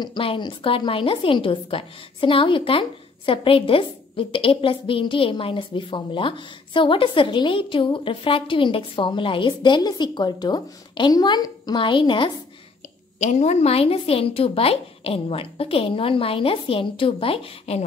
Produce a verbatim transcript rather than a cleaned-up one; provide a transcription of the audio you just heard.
Min square minus N two square. So now you can separate this with A plus B into A minus B formula. So what is the relative refractive index formula is del is equal to N one minus N one minus N two by N one. Okay, N one minus N two by N one.